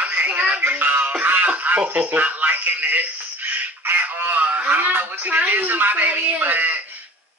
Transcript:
I'm hanging up the phone. I'm just not liking this at all. I don't know what you did to my baby, but.